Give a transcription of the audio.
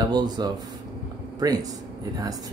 Levels of prints. It has